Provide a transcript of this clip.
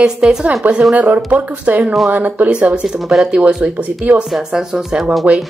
Eso también puede ser un error porque ustedes no han actualizado el sistema operativo de su dispositivo, sea Samsung, sea Huawei.